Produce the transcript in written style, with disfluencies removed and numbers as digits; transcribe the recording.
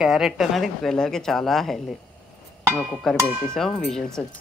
Carrot అనేది పిల్లలకి చాలా హెల్దీ. కుక్కర్ పెట్టేసాం, విజిల్స్.